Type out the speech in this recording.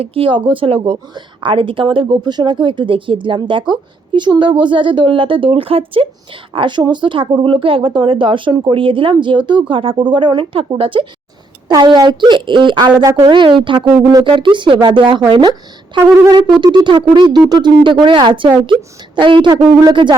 কি অগোছালো গো। আর এদিকে আমাদের গোপুসোনাকেও একটু দেখিয়ে দিলাম, দেখো কি সুন্দর বসে আছে দোলনাতে, দোল খাচ্ছে। আর সমস্ত ঠাকুরগুলোকে একবার তোমাদের দর্শন করিয়ে দিলাম, যেহেতু ঠাকুর ঘরে অনেক ঠাকুর আছে তাই আর কি এই আলাদা করে এই ঠাকুরগুলোকে আর কি সেবা দেওয়া হয় না। ঠাকুর ঘরে প্রতিটি ঠাকুরই দুটো তিনটে করে আছে আর কি, তাই এই ঠাকুরগুলোকে।